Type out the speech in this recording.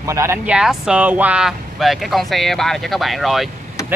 Mình đã đánh giá sơ qua về cái con xe E3 này cho các bạn rồi. Nếu